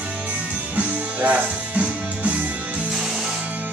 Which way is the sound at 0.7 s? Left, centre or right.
Right.